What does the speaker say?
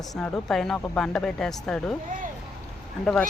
పైన ఒక బండ పెట్టేస్తాడు. అంటే.